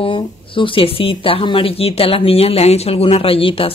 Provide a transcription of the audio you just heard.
Suciecitas, amarillitas, las niñas le han hecho algunas rayitas.